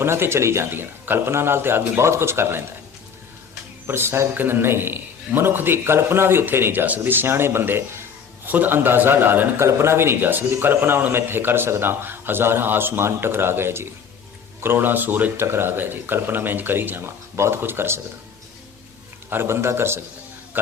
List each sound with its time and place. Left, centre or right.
0.0 s a man's voice: right
0.7 s a man's voice: right
3.8 s a man's voice: right
19.3 s a man's voice: right